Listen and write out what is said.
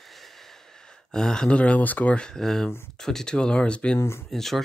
Another Amo score, 22 LR has been in short.